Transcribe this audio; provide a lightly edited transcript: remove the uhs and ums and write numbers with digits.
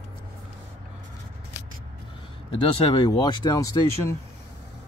It does have a wash down station.